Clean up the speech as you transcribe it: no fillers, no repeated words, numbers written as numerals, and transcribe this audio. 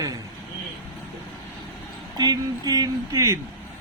Tin tin tin.